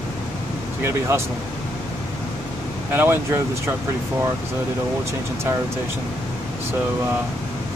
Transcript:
So you got to be hustling. And I went and drove this truck pretty far because I did an oil change and tire rotation. So.